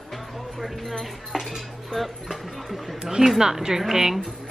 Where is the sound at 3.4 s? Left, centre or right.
Centre.